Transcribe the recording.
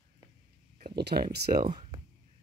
A couple times, so.